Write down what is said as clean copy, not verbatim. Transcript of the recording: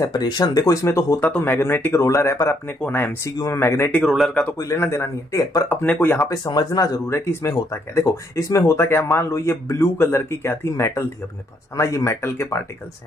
Separation. देखो इसमें तो होता तो मैग्नेटिक रोलर है, पर अपने को ना एमसीक्यू में मैग्नेटिक रोलर का तो कोई लेना देना नहीं है, ठीक है। पर अपने को यहाँ पे समझना जरूर है कि इसमें होता क्या है। देखो इसमें होता क्या है, मान लो ये ब्लू कलर की क्या थी, मेटल थी अपने पास, है ना, ये मेटल के पार्टिकल्स हैं।